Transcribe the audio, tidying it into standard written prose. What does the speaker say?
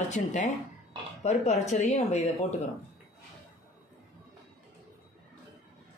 அரைச்சுட்டேன். பருப்பு அரைச்சதையும் நம்ம இதை போட்டுக்கிறோம்.